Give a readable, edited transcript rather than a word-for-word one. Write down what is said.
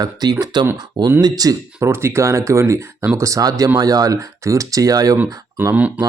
ശക്തിയുക്തം ഒന്നിച്ച് പ്രവർത്തിക്കാനൊക്കെ വേണ്ടി നമുക്ക് സാധ്യമായാൽ തീർച്ചയായും.